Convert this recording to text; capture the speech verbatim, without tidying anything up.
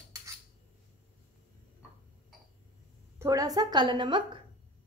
थोड़ा सा काला नमक।